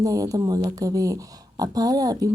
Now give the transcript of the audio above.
ಅಭಿನಯದ ಮೂಲಕವೇ ಅಪಾರ.